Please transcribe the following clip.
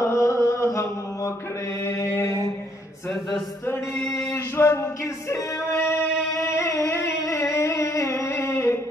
هم وکړې. څه د ستړي ژوند کیسې وې.